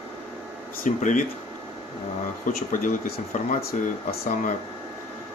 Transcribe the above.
Всім привіт! Хочу поділитися інформацією, а саме